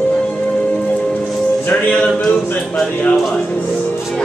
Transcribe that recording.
Is there any other movement by the Allies?